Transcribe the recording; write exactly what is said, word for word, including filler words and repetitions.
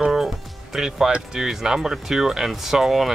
three five two is number two, and so on.